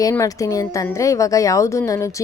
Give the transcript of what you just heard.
ಏನು ಮಾಡ್ತೀನಿ ಅಂತಂದರೆ, ಇವಾಗ ಯಾವುದು ನಾನು.